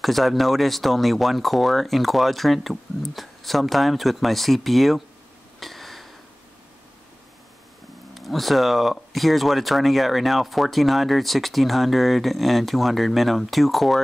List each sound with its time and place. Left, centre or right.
0.0 s speech: centre
5.6 s a sound: centre
8.1 s speech: centre